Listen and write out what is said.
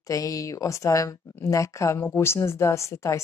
I ostaje neka mogućnost da se taj